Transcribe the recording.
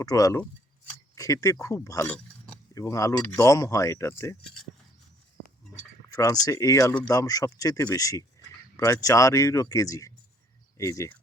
ছোট আলু, খেতে খুব ভালো এবং আলুর দম হয় এটাতে। ফ্রান্সে এই আলুর দাম সবচেয়ে বেশি, প্রায় 4 ইউরো কেজি। এই যে।